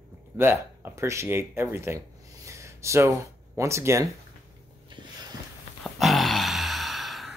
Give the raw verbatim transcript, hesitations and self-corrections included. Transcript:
Bleh, appreciate everything. So, once again,